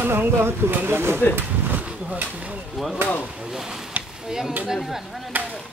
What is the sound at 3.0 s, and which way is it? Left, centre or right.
Speech, right.